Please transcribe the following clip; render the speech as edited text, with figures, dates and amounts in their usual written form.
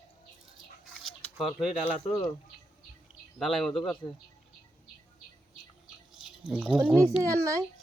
খড়খড়ি ডালা তো ডালাই মতো আছে। নিচে আর নাই।